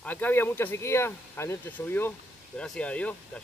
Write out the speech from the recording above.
Acá había mucha sequía, anoche llovió, gracias a Dios.